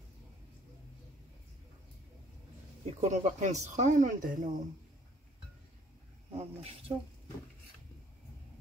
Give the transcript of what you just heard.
يكونوا باقيين سخان وندهنوهم. هما شفتوا.